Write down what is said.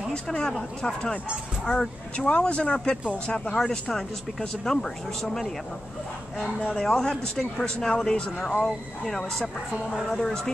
He's going to have a tough time. Our Chihuahuas and our Pit Bulls have the hardest time just because of numbers. There's so many of them. And they all have distinct personalities, and they're all, as separate from one another as people.